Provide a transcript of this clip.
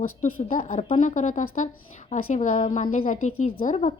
वस्तूसुद्धा अर्पण करत असतात. असे मानले जाते की जर भक्त.